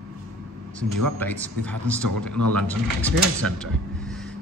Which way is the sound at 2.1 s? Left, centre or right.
Right.